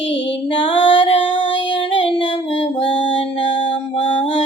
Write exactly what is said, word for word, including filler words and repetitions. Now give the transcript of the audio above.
Narayan નમવાના.